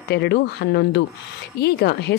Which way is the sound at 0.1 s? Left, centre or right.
Left.